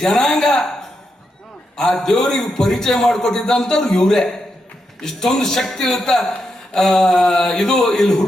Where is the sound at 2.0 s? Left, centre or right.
Centre.